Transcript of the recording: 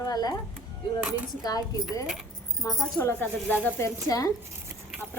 பரவாயில்ல, இவ்வளோ பீன்ஸு காய்க்குது. மக்காச்சோளம் கதிர் தாங்க பறித்தேன். அப்புறம்.